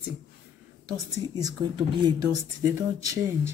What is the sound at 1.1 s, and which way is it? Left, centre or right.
Speech, centre.